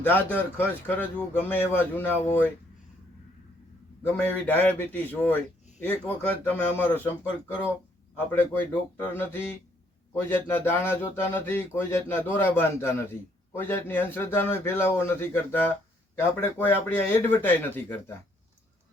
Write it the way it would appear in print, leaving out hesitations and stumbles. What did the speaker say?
દાદર, ખસ, ખરજવું ગમે એવા જૂના હોય, ગમે એવી ડાયાબિટીસ હોય, એક વખત તમે અમારો સંપર્ક કરો. આપણે કોઈ ડૉક્ટર નથી, કોઈ જાતના દાણા જોતા નથી, કોઈ જાતના દોરા બાંધતા નથી, કોઈ જાતની અંધશ્રદ્ધાનો ફેલાવો નથી કરતા કે આપણે કોઈ આપણી એડવર્ટાઈઝ નથી કરતા.